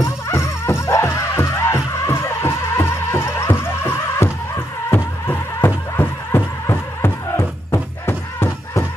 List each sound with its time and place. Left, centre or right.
0.0 s music: left